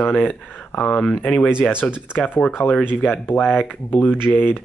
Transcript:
On it. Anyways, yeah, so it's got four colors. You've got black, blue jade,